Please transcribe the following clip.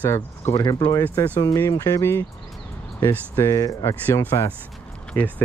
Sea, como por ejemplo, esta es un medium heavy, acción fast.